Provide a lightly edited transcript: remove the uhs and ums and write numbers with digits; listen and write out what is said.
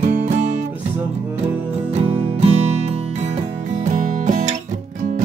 بالصبر.